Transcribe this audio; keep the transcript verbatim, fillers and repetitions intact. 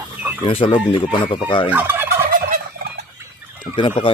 Yung sa loob, hindi ko pa napapakain. Ang pinapakain.